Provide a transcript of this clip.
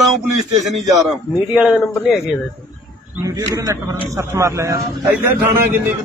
रहा हूँ, police station ही जा रहा हूँ। मीडिया वाले का नंबर नहीं है क्या इधर? मीडिया के नेट पर सर्च मार लिया यार। इधर थाना कितनी?